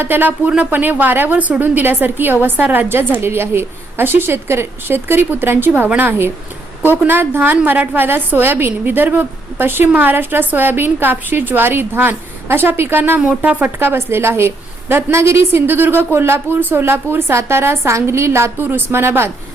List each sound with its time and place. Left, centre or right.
0.0 s a woman's voice: right
13.1 s speech: right
13.7 s a woman's voice: right